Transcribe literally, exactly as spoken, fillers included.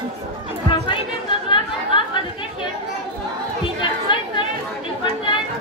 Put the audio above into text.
In providing good level of education, teacher play very important.